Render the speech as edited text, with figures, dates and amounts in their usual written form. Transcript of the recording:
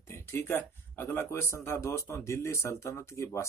हैं। ठीक है, अगला क्वेश्चन था दोस्तों, दिल्ली सल्तनत की।